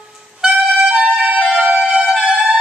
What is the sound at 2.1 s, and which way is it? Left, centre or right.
Music, centre.